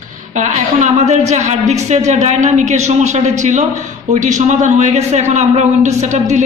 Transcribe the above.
এখন আমাদের যে হার্ড ডিস্কের যে ডাইনামিকের সমস্যাটি ছিল ওইটি সমাধান হয়ে গেছে। এখন আমরা উইন্ডোজ সেটআপ দিলে।